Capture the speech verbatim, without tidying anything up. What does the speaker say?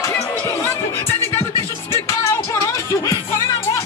Aqui é muito louco, tá ligado? Deixa eu te explicar, alvoroço. Colei na moto.